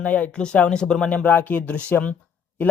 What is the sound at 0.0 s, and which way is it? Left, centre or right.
Speech, centre.